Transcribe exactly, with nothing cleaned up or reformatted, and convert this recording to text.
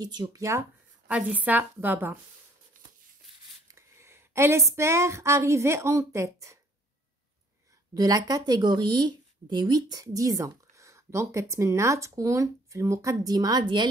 إثيوبيا، أديس أبابا. Elle espère arriver en tête de la catégorie des huit dix ans. Donc كتمنى تكون في المقدمة ديال.